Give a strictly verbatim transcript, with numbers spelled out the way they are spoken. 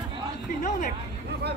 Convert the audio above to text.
Não, né?